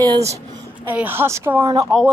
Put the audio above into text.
Is a Husqvarna all.